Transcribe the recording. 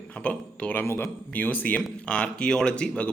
അപ്പോൾ തുറമുഖം, museum, archaeology വകുപ്പ്.